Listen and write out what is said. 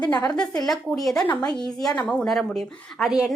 நகர்ந்து செல்லக்கூடியதை நம்ம ஈஸியாக நம்ம உணர முடியும். அது என்ன?